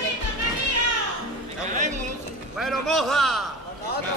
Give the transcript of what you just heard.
Bueno, moja.